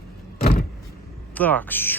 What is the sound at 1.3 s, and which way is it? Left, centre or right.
Speech, centre.